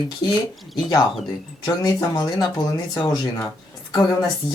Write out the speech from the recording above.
І ягоди. Чорниця, малина, полуниця, ожина. Скоро в нас.